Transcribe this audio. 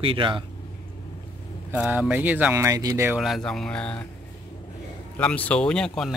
QR. Mấy cái dòng này thì đều là dòng 5 số nhé. Con này.